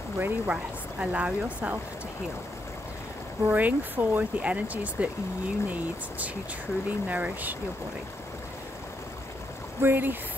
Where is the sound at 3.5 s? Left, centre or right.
Right.